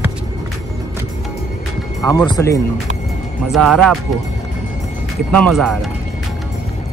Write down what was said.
हाँ मुरसलीन, मज़ा आ रहा है आपको? कितना मज़ा आ रहा है?